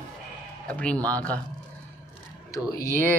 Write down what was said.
अपनी माँ का। तो ये।